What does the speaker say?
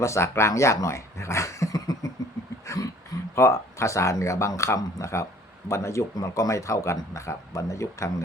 ภาษากลางยากหน่อยนะครับ เพราะภาษาเหนือบางคำนะครับวรรณยุกต์มันก็ไม่เท่ากันนะครับวรรณยุกต์ทางเหนือ